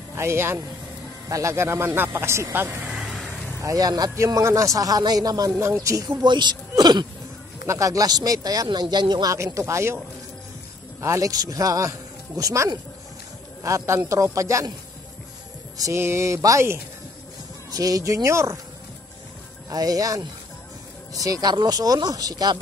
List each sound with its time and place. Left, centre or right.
0.1 s speech: right
2.9 s vehicle: centre
3.6 s speech: right
5.6 s speech: right
6.0 s speech: right
6.8 s a sound: right
7.6 s speech: right
9.3 s speech: right
11.0 s speech: right
15.9 s speech: right
17.6 s speech: right
19.7 s speech: right